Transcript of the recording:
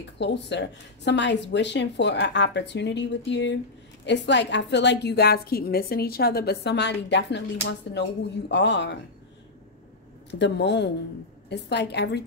Closer. Somebody's wishing for an opportunity with you. It's like, I feel like you guys keep missing each other, but somebody definitely wants to know who you are. The moon. It's like everything.